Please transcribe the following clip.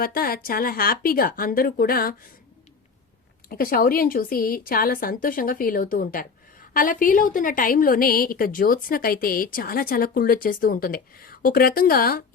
తర్వాత చాలా హ్యాపీగా అందరూ కూడా ఇక శౌర్యం చూసి చాలా సంతోషంగా ఫీల్ అవుతూ ఉంటారు. అలా ఫీల్ అవుతున్న టైంలోనే ఇక జ్యోత్స్నకైతే చాలా చాలా కుళ్ళొచ్చేస్తూ ఉంటుంది. ఒక రకంగా.